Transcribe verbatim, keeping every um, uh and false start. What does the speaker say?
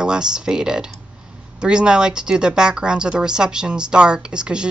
Less faded. The reason I like to do the backgrounds of the receptions dark is 'cause